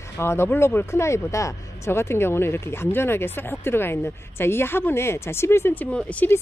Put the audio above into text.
너블너블 큰 아이보다 저 같은 경우는 이렇게 얌전하게 쏙 들어가 있는, 자, 이 화분에 자, 11cm,